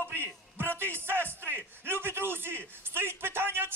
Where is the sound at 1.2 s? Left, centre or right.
Left.